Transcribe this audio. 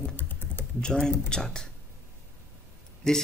Join chat. This.